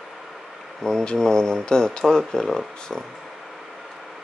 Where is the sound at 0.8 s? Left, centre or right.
Centre.